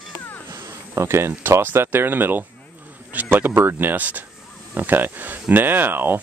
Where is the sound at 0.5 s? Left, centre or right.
Right.